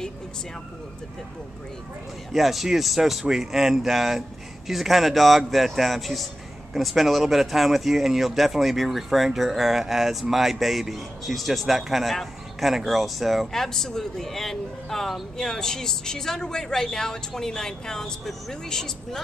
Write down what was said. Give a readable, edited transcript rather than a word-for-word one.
Example of the pit bull breed for you. Yeah, she is so sweet, and she's the kind of dog that she's going to spend a little bit of time with you, and you'll definitely be referring to her as my baby. She's just that kind of girl. So absolutely, and you know, she's underweight right now at 29 pounds, but really she's not.